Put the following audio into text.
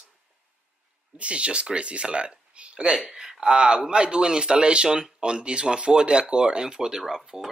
This is just crazy. It's a lot. Okay, we might do an installation on this one for the Accord and for the RAV4.